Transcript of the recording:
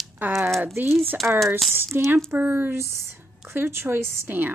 These are Stampers Clear Choice stamps.